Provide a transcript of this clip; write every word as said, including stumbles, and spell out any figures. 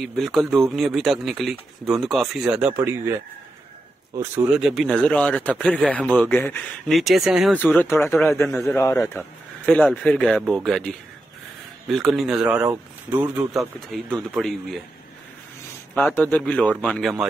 बिल्कुल धूप नहीं अभी तक निकली, धुंध काफी ज्यादा पड़ी हुई है और सूरज अभी नजर आ रहा था, फिर गायब हो गया। नीचे से आए हैं, सूरज थोड़ा थोड़ा इधर नजर आ रहा था, फिलहाल फिर गायब हो गया जी, बिल्कुल नहीं नजर आ रहा। दूर दूर तक सही धुंध पड़ी हुई है। आज तो इधर भी लाहौर बन गया हमारी।